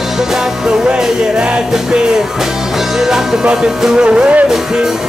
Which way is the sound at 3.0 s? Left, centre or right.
Centre.